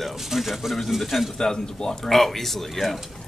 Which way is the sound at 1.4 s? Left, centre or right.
Left.